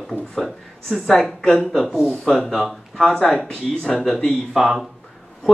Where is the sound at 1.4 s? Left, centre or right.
Centre.